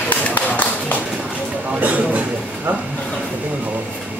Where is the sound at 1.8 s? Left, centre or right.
Right.